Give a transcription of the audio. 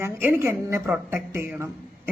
എനിക്ക് എന്നെ പ്രൊട്ടക്ട് ചെയ്യണം.